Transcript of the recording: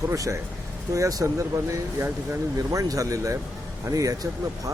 आक्रोश आहे तो या संदर्भाने या ठिकाणी निर्माण झालेला आहे आणि याच्यातनं फार.